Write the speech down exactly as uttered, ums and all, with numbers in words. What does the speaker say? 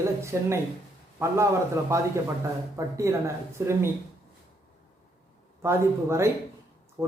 சென்னை பல்லாவரத்தில் பாதிக்கப்பட்ட பட்டியலின சிறுமி பாதிப்பு வரை.